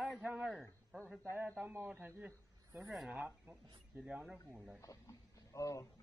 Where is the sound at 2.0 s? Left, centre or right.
Right.